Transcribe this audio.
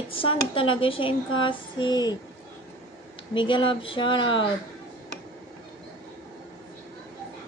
Sand talaga siya in kasi. Mega love shoutout.